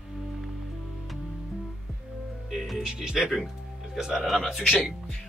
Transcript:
És ki is lépünk, kezdve erre nem lesz szükség.